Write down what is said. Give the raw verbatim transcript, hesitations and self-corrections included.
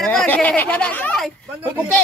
Hoy, kuki.